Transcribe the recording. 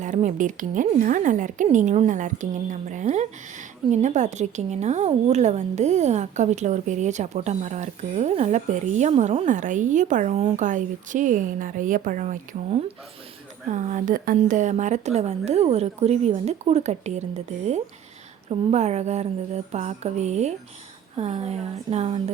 எல்லாரும் எப்படி இருக்கீங்க? நான் நல்லா இருக்கேன், நீங்களும் நல்லா இருக்கீங்கன்னு நம்புகிறேன். நீங்கள் என்ன பார்த்துட்ருக்கீங்கன்னா, ஊரில் வந்து அக்கா வீட்டில் ஒரு பெரிய சப்போட்டா மரம் இருக்குது. நல்லா பெரிய மரம், நிறைய பழம் காய் வச்சு நிறைய பழம் வைக்கும். அது அந்த மரத்தில் வந்து ஒரு குருவி வந்து கூடு கட்டி இருந்தது. ரொம்ப அழகாக இருந்தது பார்க்கவே. நான் வந்து.